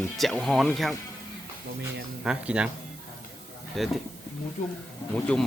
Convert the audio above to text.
แจ่วฮ้อนครับ บ่แม่น ฮะกินยัง เดี๋ยว หมูจุ่ม หมูจุ่ม.